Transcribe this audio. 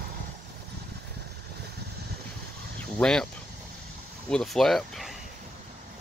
Ramp with a flap.